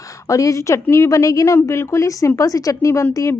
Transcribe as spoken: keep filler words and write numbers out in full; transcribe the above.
और ये जो चटनी भी बनेगी ना, बिल्कुल ही सिंपल सी चटनी बनती है।